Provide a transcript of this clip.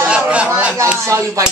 Oh my God. I saw you by.